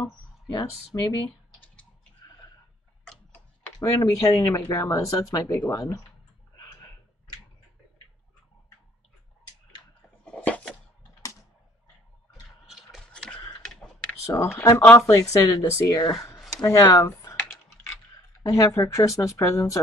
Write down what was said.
Yes, maybe. We're going to be heading to my grandma's. That's my big one. So I'm awfully excited to see her. I have her Christmas presents.